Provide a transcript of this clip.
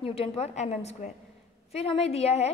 newton per mm square. फिर हमें दिया है।